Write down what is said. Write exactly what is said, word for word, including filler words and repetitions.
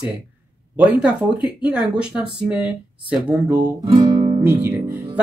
سه، با این تفاوت که این انگشت هم سیم سوم رو می‌گیره. و.